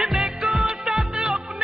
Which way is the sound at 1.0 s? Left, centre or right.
Centre.